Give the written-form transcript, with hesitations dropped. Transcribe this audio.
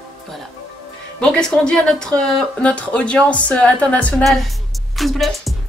Voilà. Bon, qu'est-ce qu'on dit à notre audience internationale? Pouce bleu.